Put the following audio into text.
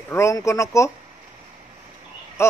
Wrong kuno ko.